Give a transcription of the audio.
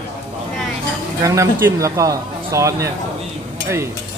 ได้ค่ะ ทั้งน้ำจิ้มแล้วก็ซอสเนี่ยเอ้ย